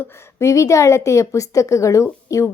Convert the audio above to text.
ವಿವಿಧ ಅಳತೆಯ ಪುಸ್ತಕಗಳು.